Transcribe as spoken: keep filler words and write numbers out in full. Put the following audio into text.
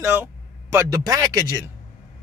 know, but the packaging.